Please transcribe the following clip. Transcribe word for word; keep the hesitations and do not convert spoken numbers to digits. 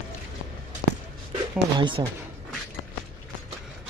ओ भाई साहब।